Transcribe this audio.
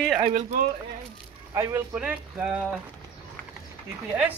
I will go and I will connect the TPS.